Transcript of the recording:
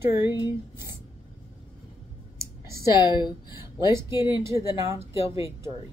So let's get into the non-scale victory.